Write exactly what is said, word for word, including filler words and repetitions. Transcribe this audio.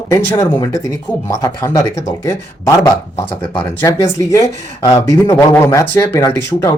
টেনশনের মোমেন্টে তিনি খুব মাথা ঠান্ডা রেখে দলকে বারবার বাঁচাতে পারেন। চ্যাম্পিয়ন্স লিগে বিভিন্ন বড় বড় ম্যাচে পেনাল্টি শুট।